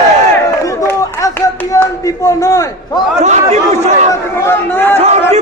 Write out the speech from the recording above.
শুধু এসএপিএল ডিপো নয়, সব।